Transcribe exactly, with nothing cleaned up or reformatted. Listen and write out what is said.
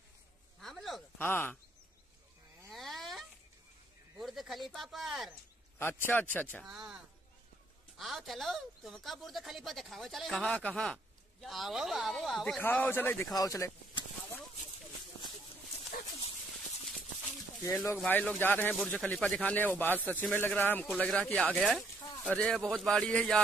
हम लोग हाँ बुर्ज खलीफा पर। अच्छा अच्छा अच्छा। हाँ आओ चलो, तुमका बुर्ज खलीफा दिखाओ चले। कहाँ कहाँ? आओ आओ आओ, दिखाओ चले, दिखाओ चले। ये लोग भाई लोग जा रहे हैं बुर्ज खलीफा दिखाने। वो बाहर सच्ची में लग रहा है, हमको लग रहा है कि आ गया है। अरे बहुत बड़ी है यार।